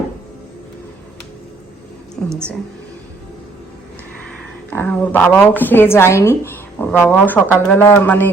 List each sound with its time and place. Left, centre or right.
4.2 s a woman's voice: centre